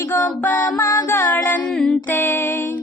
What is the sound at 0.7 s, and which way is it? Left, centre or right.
Music, left.